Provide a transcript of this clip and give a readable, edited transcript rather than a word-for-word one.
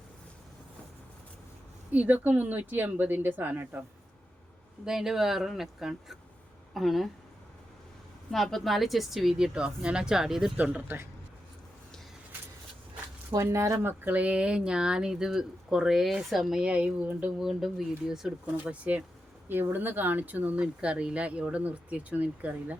ഇതൊക്കെ 380-ന്റെ സാധനം കേട്ടോ. ഇതതിന്റെ വേറൊരു നെക്കാണ് ആണ്. 44 ചെസ്റ്റ് വീതി കേട്ടോ. ഞാൻ ആ ചാടിയത് എടുത്തോണ്ടട്ടെ. പൊന്നാര മക്കളെ, ഞാനിത് കുറേ സമയമായി വീണ്ടും വീണ്ടും വീഡിയോസ് എടുക്കണം. പക്ഷേ എവിടുന്ന് കാണിച്ചു എന്നൊന്നും എനിക്കറിയില്ല, എവിടെ നിർത്തി വെച്ചു എന്ന് എനിക്കറിയില്ല.